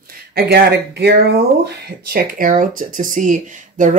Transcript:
I got a girl check out to see the.